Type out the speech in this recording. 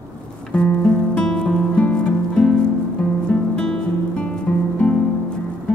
(no speech)